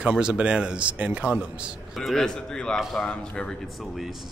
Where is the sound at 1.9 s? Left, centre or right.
Centre.